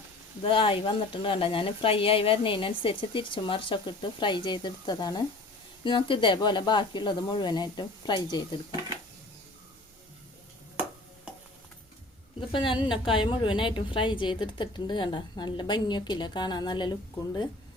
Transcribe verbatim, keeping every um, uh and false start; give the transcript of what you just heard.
ഇത് ആയി വന്നിട്ടുണ്ട് കണ്ട. ഞാൻ ഫ്രൈ ആയി വരുന്നതിനനുസരിച്ച് തിരിച്ചും മറിച്ചൊക്കെ ഇട്ട് ഫ്രൈ ചെയ്തെടുത്തതാണ്. ഇനി നമുക്ക് ഇതേപോലെ ബാക്കിയുള്ളത് മുഴുവനായിട്ടും ഫ്രൈ ചെയ്തെടുക്കാം. ഇതിപ്പോൾ ഞാൻ ഉന്നക്കായ മുഴുവനായിട്ടും ഫ്രൈ ചെയ്തെടുത്തിട്ടുണ്ട് കണ്ട. നല്ല ഭംഗിയൊക്കെ ഇല്ല കാണാൻ, നല്ല ലുക്കുണ്ട്.